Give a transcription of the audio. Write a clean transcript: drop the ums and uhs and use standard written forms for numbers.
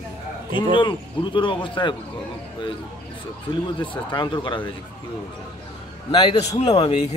তিনজন গুরুতর অবস্থায় শিলিগুড়িতে স্থানান্তর করা হয়েছে, কি বলছেন? না, এটা শুনলাম আমি।